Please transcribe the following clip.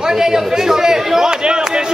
Come on, Daniel, finish.